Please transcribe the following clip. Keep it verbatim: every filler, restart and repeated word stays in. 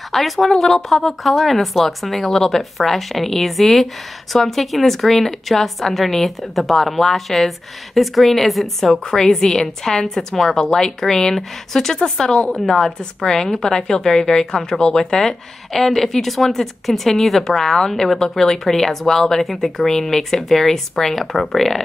I just want a little pop of color in this look, something a little bit fresh and easy. So I'm taking this green just underneath the bottom lashes. This green isn't so crazy intense, it's more of a light green. So it's just a subtle nod to spring, but I feel very, very comfortable with it. And if you just wanted to continue the brown, it would look really pretty as well, but I think the green makes it very spring appropriate.